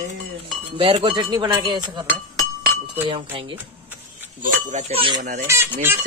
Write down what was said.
बेर को चटनी बना के ऐसा कर रहे हैं, उसको ही हम खाएंगे। ये पूरा चटनी बना रहे हैं, मीन्स।